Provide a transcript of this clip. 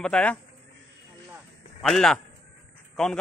बताया? अल्लाह। कौन?